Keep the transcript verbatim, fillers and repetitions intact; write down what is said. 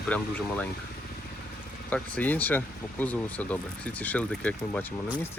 Прям дуже маленька. Так, все інше, по кузову все добре. Всі ці шилдики, як ми бачимо, на місці.